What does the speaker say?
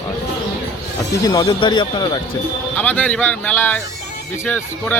আর কী কী নজরদারি আপনারা রাখছেন? আমাদের এবার মেলায় বিশেষ করে।